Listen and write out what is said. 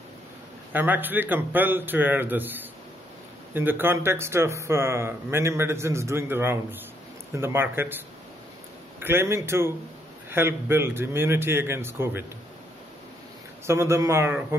I'm actually compelled to air this in the context of many medicines doing the rounds in the market, claiming to help build immunity against COVID. Some of them are